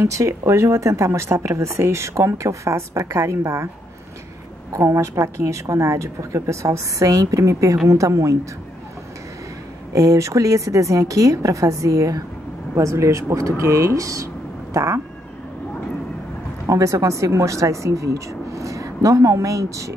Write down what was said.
Gente, hoje eu vou tentar mostrar pra vocês como que eu faço pra carimbar com as plaquinhas Konad, porque o pessoal sempre me pergunta muito. Eu escolhi esse desenho aqui pra fazer o azulejo português, tá? Vamos ver se eu consigo mostrar isso em vídeo. Normalmente,